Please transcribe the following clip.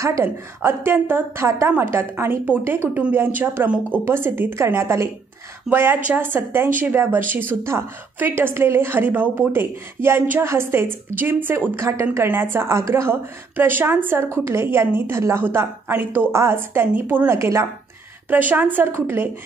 उद्घाटन अत्यंत थाटामाटात आणि पोटे कुटुंबियांच्या प्रमुख उपस्थितीत करण्यात आले. वयाच्या 87व्या वर्षी सुद्धा फिट असलेले हरिभाऊ पोटे यांच्या हस्तेच जिमचे उद्घाटन करण्याचा आग्रह प्रशांत सर खुटले यांनी धरला होता आणि तो आज त्यांनी पूर्ण केला. प्रशांत सर खुटले.